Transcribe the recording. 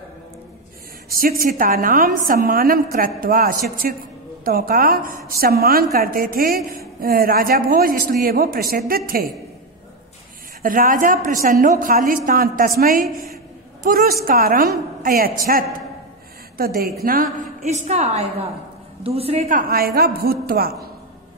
शिक्षितानाम सम्मानम कृत्वा, शिक्षितों का सम्मान करते थे राजा भोज, इसलिए वो प्रसिद्ध थे। राजा प्रसन्नो खालिस्तान तस्मै पुरस्कारम अयच्छत। तो देखना इसका आएगा, दूसरे का आएगा भूत्वा।